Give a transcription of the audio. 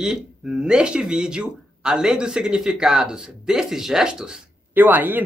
E neste vídeo, além dos significados desses gestos, eu ainda